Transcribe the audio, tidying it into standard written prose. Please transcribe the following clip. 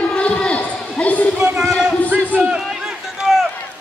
Hy sit op die positie.